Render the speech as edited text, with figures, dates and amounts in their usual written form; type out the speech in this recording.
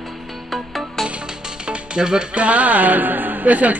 Never casa. Esse é.